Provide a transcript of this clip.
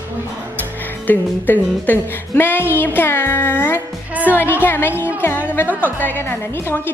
ตึงตึงตึงแม่อีฟค่ะ สวัสดีค่ะแม่อีฟค่ะทำไมต้องตกใจขนาดนั้นนี่ท้องกี่